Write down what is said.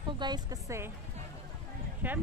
Ko guys kasi syempre.